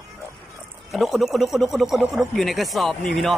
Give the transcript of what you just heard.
กระดุกกระดุกกระดุกกระดุกกระดุกกระดุกกระดุกอยู่ในกระสอบนี่พี่น้อง